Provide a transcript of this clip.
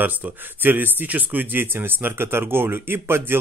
Террористическую деятельность, наркоторговлю и подделку.